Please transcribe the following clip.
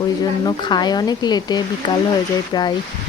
ওই জন্য খায় অনেক লেটে, বিকাল হয়ে যায় প্রায়।